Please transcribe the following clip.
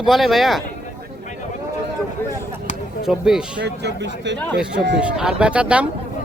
বলে ভাইয়া? 24, 23, 24। আর বেচার দাম?